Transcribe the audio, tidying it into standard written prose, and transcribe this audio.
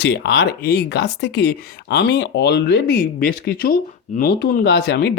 আর এই গাছ থেকে আমি অলরেডি বেশ কিছু নতুন গাছ আমি